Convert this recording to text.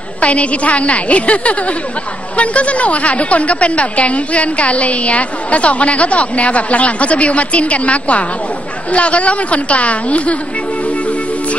ไปในทิศทางไหน มันก็สนุกอะค่ะ ทุกคนก็เป็นแบบแก๊งเพื่อนกันอะไรอย่างเงี้ยแต่สองคนนั้นเขาจะออกแนวแบบหลังๆเขาจะบิวมาจิ้นกันมากกว่า เราก็ต้องเป็นคนกลาง